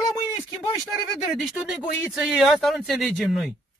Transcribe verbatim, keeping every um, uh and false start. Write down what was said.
La mâine schimbăm și la revedere. Deci tot negoiță e, asta nu înțelegem noi.